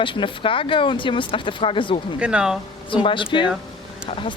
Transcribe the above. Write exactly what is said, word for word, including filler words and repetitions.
Beispiel eine Frage und ihr müsst nach der Frage suchen. Genau. So Zum Beispiel? Ungefähr. Hast